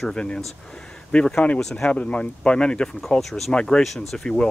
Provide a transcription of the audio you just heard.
Of Indians. Beaver County was inhabited by many different cultures, migrations, if you will.